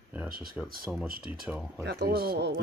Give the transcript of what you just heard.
Yeah, it's just got so much detail. Like got the little